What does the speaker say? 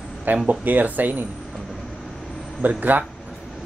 Tembok GRC ini, teman-teman, bergerak.